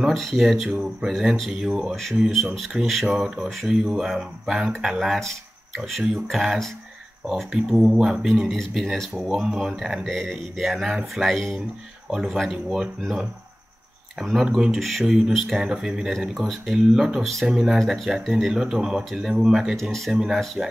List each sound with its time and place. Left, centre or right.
0.1 s speech: centre
3.2 s speech: centre
8.5 s speech: centre
10.0 s speech: centre
14.3 s speech: centre
15.6 s speech: centre
19.8 s speech: centre
20.1 s speech: centre